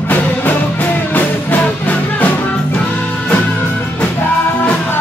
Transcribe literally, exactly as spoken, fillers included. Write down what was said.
Little feelings wrapped around my tongue.